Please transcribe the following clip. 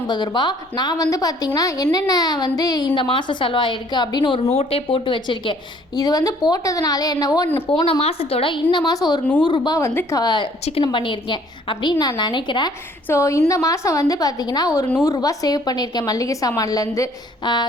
ரூபா. நான் வந்து பார்த்திங்கன்னா என்னென்ன வந்து இந்த மாதம் செலவாயிருக்கு அப்படின்னு ஒரு நோட்டே போட்டு வச்சுருக்கேன். இது வந்து போட்டதுனாலே என்னவோ போன மாதத்தோட இந்த மாதம் ஒரு 100 ரூபா வந்து சிக்கனம் பண்ணியிருக்கேன் அப்படின்னு நான் நினைக்கிறேன். ஸோ இந்த மாதம் வந்து பார்த்திங்கன்னா ஒரு 100 ரூபா சேவ் பண்ணியிருக்கேன் மல்லிகை சாமான்லேருந்து.